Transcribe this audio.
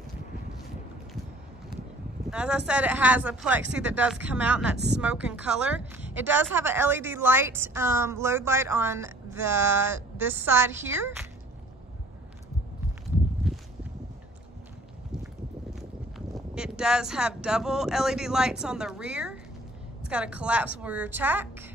As I said, it has a plexi that does come out in that smoke and color. It does have an LED light, load light on this side here. It does have double LED lights on the rear. It's got a collapsible rear tack.